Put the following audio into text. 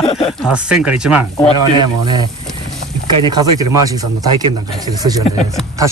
8000から1万。これはね、もうね、一回ね、数えてるマーシーさんの体験談からしてる数字なんでね。確